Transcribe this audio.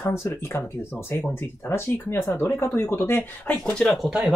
関する以下の記述の正誤について正しい組み合わせはどれかということで、はい、こちら答えは。